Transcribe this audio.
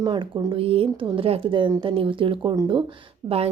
ಮಾಡಿಕೊಂಡು ಏನು ತೊಂದರೆ ಆಗ್ತಿದೆ ಅಂತ ನೀವು ತಿಳ್ಕೊಂಡು ಬ್ಯಾಂಕ್.